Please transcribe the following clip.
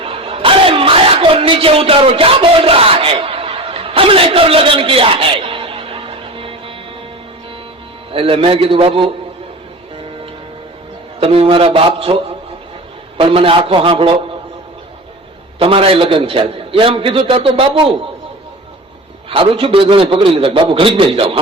अरे माया को नीचे उतारो, क्या बोल रहा है? हमने कब लगन किया है? એટલે મેં કીધું, બાપુ, તમે મારા બાપ છો, પણ મને આખો સાંભળો, તમારા લગ્ન છે. એમ કીધું તો બાપુ સારું છું, બે જણે પકડી લીધા, બાપુ ઘડીક બેસી જાઓ.